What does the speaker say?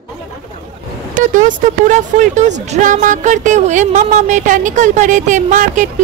तो दोस्तों पूरा फुल टूस ड्रामा करते हुए मम्मा बेटा निकल पड़े थे मार्केट।